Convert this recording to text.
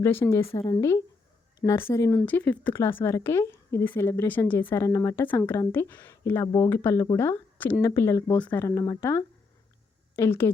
Celebration చేస్తారండి. Nursery నుంచి 5th class వరకే ఇది సెలబ్రేషన్ చేశారన్నమాట సంక్రాంతి. ఇలా భోగి పళ్ళు కూడా చిన్న పిల్లలకు పోస్తారన్నమాట. ఎల్కేజీ.